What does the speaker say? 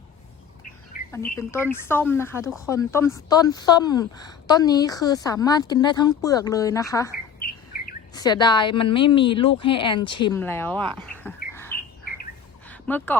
อันนี้เป็นต้นส้มนะคะ ทุกคนต้นส้ม ต้นนี้คือสามารถกินได้ทั้งเปลือกเลยนะคะ เสียดายมันไม่มีลูกให้แอนชิมแล้วอะ่ะ เมื่อก่อน